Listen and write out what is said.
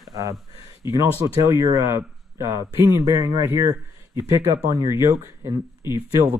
You can also tell your pinion bearing right here. You pick up on your yoke and you feel the